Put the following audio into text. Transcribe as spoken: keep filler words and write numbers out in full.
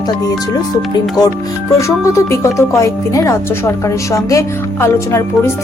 দিয়েছিল supreme court. প্রসঙ্গত, বিগত কয়েকদিনে রাজ্য সরকারের সঙ্গে আলোচনার পরিস্থিতি।